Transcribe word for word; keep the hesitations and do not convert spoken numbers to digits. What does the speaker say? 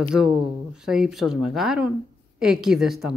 Δου σε ύψος μεγάρων, εκεί δεν σταματά.